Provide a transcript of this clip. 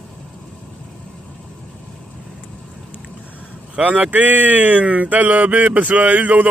خانقين، تل أبيب، إسرائيل دولة.